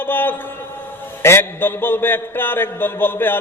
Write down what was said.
অবাক। এক দল বলবে একটা, আর এক দল বলবে।